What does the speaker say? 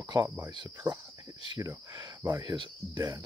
Caught by surprise, you know, by his dance.